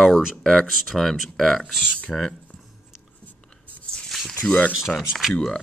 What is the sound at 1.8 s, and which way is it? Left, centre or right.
Speech, left.